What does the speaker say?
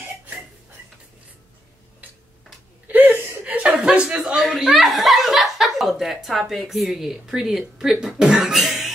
Trying to push this over to you. All of that topics. Period. Pretty. Pretty.